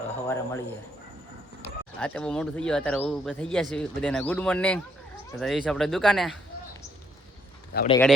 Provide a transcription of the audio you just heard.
સવારે મળીએ. રાતે બહુ મોડું થઈ ગયું, અત્યારે ઊભા થઈ ગયા છે. બધાને ગુડ મોર્નિંગ. તો જઈશું આપણે દુકાને. આપણે ગાડી.